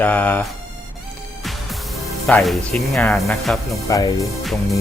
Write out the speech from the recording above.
จะ ใส่ชิ้นงานนะครับลงไปตรงนี้